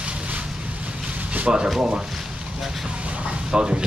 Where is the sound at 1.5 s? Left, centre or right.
Right.